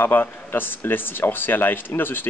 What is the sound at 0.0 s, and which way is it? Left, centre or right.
Speech, left.